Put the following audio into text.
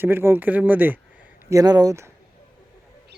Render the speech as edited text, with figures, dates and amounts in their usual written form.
Cement कॉन्क्रीटमध्ये घेणार आहोत.